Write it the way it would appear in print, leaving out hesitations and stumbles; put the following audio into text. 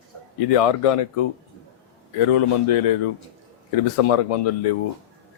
ఇది ఆర్గానిక్, ఎరువుల మందు లేదు, క్రిమిసంహారక మందులు లేవు.